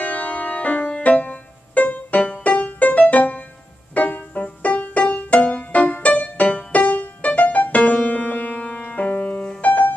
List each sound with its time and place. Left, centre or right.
0.0 s music: left